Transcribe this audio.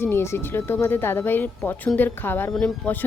নিয়ে এসেছিলো। তোমাদের দাদাভাইয়ের পছন্দের খাবার, মানে পছন্দ।